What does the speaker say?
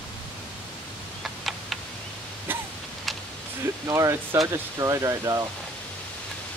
Nora, it's so destroyed right now.